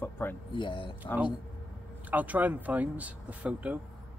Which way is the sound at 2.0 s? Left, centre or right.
Centre.